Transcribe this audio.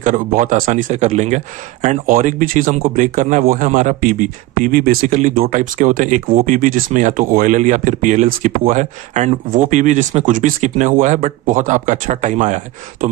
बहुत आसानी से कर लेंगे। एंड और एक भी चीज़ हमको ब्रेक करना है, वो है हमारा PB। PB basically दो टाइप्स के होते हैं, एक वो पीबी जिसमें या तो OLL या फिर PLL skip हुआ है, एंड वो पीबी जिसमें कुछ भी स्किप नहीं हुआ है बट बहुत आपका अच्छा टाइम आया है। तो।